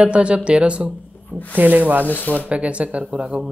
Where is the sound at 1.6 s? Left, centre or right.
Right.